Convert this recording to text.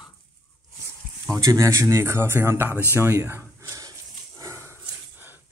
哦，这边是那棵非常大的香叶。